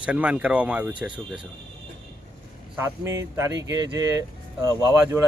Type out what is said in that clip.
સન્માન કરવામાં આવ્યું છે, શું કહેશો? 7મી તારીખે જે વાવાઝોડા.